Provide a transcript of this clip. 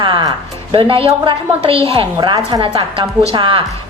โดยนายกรัฐมนตรีแห่งราชอาณาจักรกัมพูชา